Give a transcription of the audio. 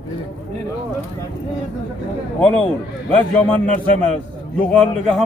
Olaver. Vaj yomon narsa emas. Yo'g'onligi ham.